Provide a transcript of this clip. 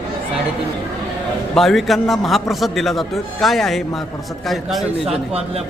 3.5. भाविकांना महाप्रसाद दिला जातोय. काय आहे महाप्रसाद, काय कसं नियोजन आहे? वाजल्या.